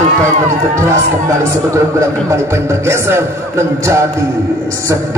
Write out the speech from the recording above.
Poin begitu keras kembali satu keunggulan kembali poin bergeser menjadi.